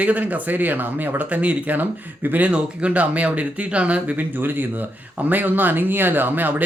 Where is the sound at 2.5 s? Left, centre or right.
Centre.